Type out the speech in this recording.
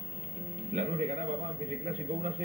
Lanús le ganaba a Banfield el clásico 1-0.